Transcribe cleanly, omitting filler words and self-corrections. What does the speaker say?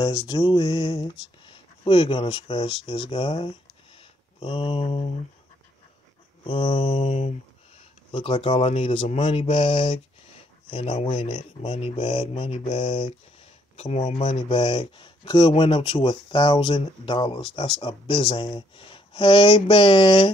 Let's do it. We're gonna scratch this guy. Boom. Boom. Look like all I need is a money bag. And I win it. Money bag, money bag. Come on, money bag. Could win up to $1,000. That's a bizan. Hey, Ben.